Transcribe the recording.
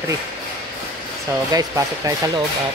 So guys, pasok tayo sa loob at